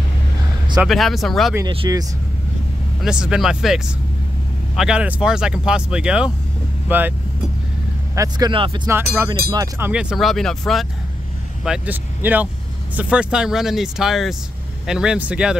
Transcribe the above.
So I've been having some rubbing issues, and this has been my fix. I got it as far as I can possibly go, but that's good enough. It's not rubbing as much. I'm getting some rubbing up front, but just, you know, it's the first time running these tires and rims together.